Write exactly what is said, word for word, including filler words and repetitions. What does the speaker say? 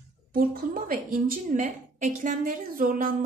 Burkulma ve incinme eklemlerin zorlanması.